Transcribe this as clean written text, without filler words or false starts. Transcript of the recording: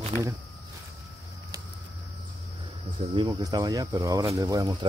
Miren, es el mismo que estaba allá, pero ahora les voy a mostrar.